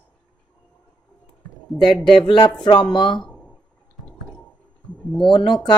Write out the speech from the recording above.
that develop from a monocarp.